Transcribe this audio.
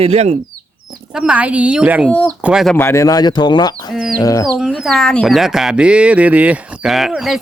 เรื่อง สำบายดีอยู่ เรื่องควายสำบายเนี่ยเนาะอยุทงเนาะ เอออยู่ทงอยู่ทานี่ บรรยากาศดีดีดีกะ ได้